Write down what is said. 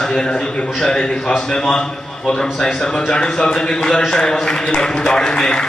جي هن اڄوڪي مشاعري جي خاص مهمان محترم سائين سرمد چانڊيو صاحب جن کي گذارش آهي اوهان سڀني جي ڀرپور تاڙين ۾.